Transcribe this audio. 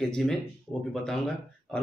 KG में, वो भी बताऊंगा।